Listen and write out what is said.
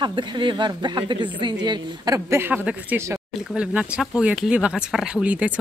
يحفظك حبيبه، ربي يحفظك الزين ديالك، ربي يحفظك أختي. شكرا لكم البنات. شابويات اللي باغا تفرح وليداتها.